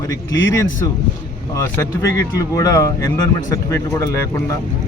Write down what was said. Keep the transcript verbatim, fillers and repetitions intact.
మరి క్లియరెన్స్ సర్టిఫికెట్లు కూడా, ఎన్విరాన్మెంట్ సర్టిఫికెట్లు కూడా లేకుండా.